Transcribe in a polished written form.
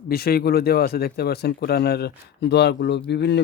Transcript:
বিষয়গুলো দেওয়া আছে, দেখতে পাচ্ছেন কোরআনের দোয়াগুলো বিভিন্ন।